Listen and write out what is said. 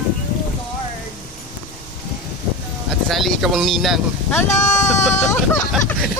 Ate Sally, ikaw ang ninang. Hello!